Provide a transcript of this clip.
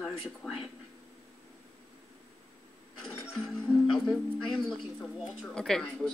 Daughters are quiet. Help you? I am looking for Walter O'Brien.